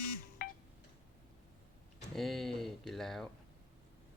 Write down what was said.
เอ้กินแล้ว